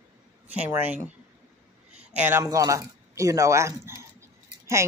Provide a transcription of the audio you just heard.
Ring. And I'm gonna, you know, I hang.